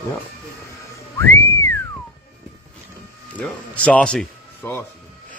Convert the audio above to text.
Yeah. Yeah. Saucy. Saucy.